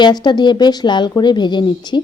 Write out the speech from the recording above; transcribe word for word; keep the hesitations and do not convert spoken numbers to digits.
পেঁয়াজটা দিয়ে বেশ লাল করে ভেজে নিচ্ছি।